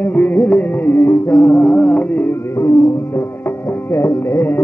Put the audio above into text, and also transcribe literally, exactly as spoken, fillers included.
విరించాది వినుత సకలే.